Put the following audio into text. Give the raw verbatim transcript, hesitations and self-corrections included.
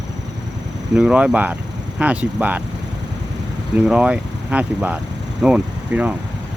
หนึ่งร้อยบาทห้าสิบบาท หนึ่งร้อยห้าสิบบาท โน่นพี่น้อง